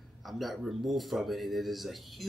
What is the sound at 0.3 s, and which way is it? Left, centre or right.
Speech, centre.